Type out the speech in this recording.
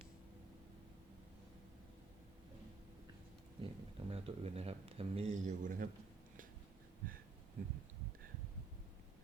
นี่น้องแมวตัวอื่นนะครับแทมมี่อยู่นะครับ